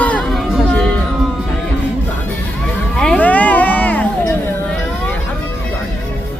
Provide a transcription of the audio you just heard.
사실 나 이게 아무도 안 오길 바랬어. 왜? 왜냐면 이게 하루 이틀도 아니고.